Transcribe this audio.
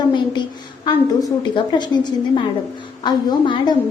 ఏంటి అంటూ సూటిగా ప్రశ్నించింది మేడం. అయ్యో మేడం,